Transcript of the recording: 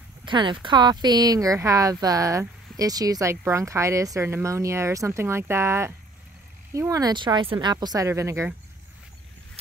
Kind of coughing or have issues like bronchitis or pneumonia or something like that, you want to try some apple cider vinegar.